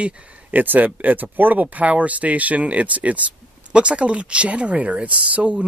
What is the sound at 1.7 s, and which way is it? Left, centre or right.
Speech, right.